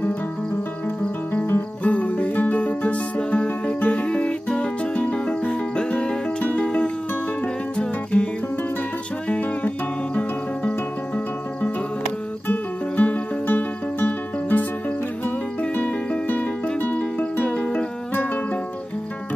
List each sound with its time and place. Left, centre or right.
1.3 s music: left; by 8.3 s centre
9.3 s music: left
12.4 s music: left
16.6 s music: left